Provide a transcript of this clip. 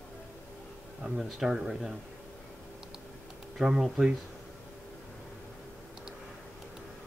I'm going to start it right now. Drum roll, please.